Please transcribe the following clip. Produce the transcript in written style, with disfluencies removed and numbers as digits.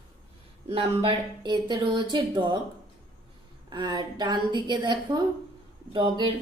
Number এতে রয়েছে dog, আর ডান দিকে দেখো ডগের।